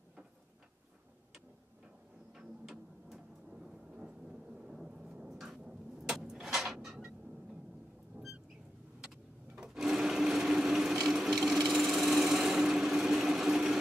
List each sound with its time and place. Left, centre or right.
2.6 s a sound: centre
8.2 s rodents: right
9.6 s sewing machine: centre